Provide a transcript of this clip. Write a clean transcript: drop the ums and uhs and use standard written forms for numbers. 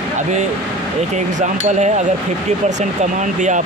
अभी एक एग्जांपल है, अगर 50% कमांड दिया।